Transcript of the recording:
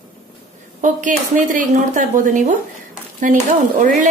okay ಸ್ನೇಹಿತರೆ, ಈಗ ನೋಡ್ತಾ ಇರ್ಬೋದು ನೀವು, ನಾನೀಗ ಒಂದು ಒಳ್ಳೆ